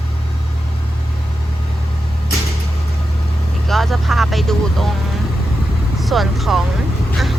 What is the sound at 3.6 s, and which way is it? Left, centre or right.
Vehicle, centre.